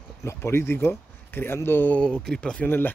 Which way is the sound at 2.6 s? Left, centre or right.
Left.